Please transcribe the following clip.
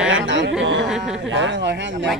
Thôi ha.